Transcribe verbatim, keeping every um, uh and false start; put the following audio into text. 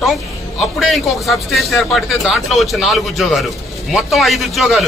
అప్పుడే ఇంకొక sub station ఏర్పాటైతే దాంట్లో వచ్చే నాలుగు ఉద్యోగాలు, మొత్తం ఐదు ఉద్యోగాలు.